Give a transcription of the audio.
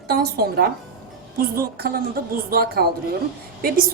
Sonra kalanını da buzluğa kaldırıyorum ve bir